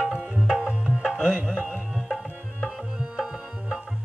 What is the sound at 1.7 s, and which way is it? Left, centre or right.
Tabla, centre.